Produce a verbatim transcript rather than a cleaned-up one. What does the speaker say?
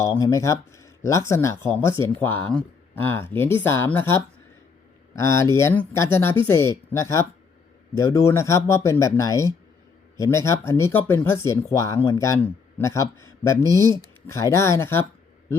องเห็นไหมครับ ลักษณะของพระเศียรขวางอ่าเหรียญที่สามนะครับ อ่าเหรียญกาญจนาภิเษกนะครับ เดี๋ยวดูนะครับว่าเป็นแบบไหน เห็นไหมครับ อันนี้ก็เป็นพระเศียรขวางเหมือนกันนะครับ แบบนี้ขายได้นะครับ